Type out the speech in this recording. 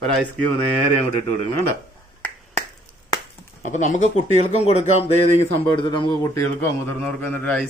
ഒരു ice cube നേരെ അങ്ങോട്ട് ഇട്ട് കൊടുക്കണം കേട്ടോ. അപ്പൊ നമുക്ക് കുട്ടികൾക്കും കൊടുക്കാം. ഏതെങ്കിലും സംഭവം എടുത്തിട്ട് നമുക്ക് കുട്ടികൾക്കോ മുതിർന്നവർക്കോ എന്നിട്ട് ഐസ്.